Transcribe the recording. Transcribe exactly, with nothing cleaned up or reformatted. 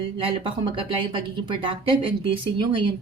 Lalo pa kung mag-apply yung pagiging productive and busy nyo ngayon.